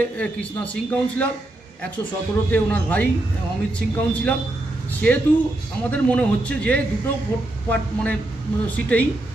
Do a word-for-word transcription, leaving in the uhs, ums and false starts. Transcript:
Krishna Singh councillor, একশো সতেরোতে ওনার ভাই Amit Singh councillor. সেহেতু আমাদের মনে হচ্ছে যে দুটো ভোট পার্ট মানে সিটেই।